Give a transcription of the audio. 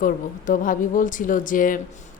করব। তো ভাবি বলছিল যে